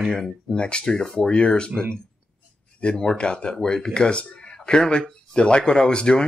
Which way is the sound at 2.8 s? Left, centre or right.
Centre.